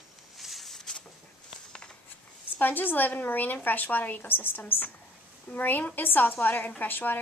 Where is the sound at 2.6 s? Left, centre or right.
Left.